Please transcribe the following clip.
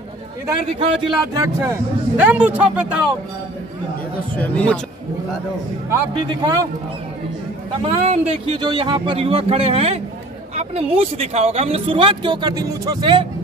इधर दिखाओ जिला अध्यक्ष है, मूछों पे ताओ। आप भी दिखाओ। तमाम देखिए जो यहाँ पर युवक खड़े हैं, आपने मूछ दिखा होगा। हमने शुरुआत क्यों कर दी मूछों से?